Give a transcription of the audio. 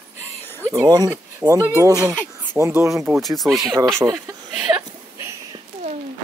Он должен получиться очень хорошо.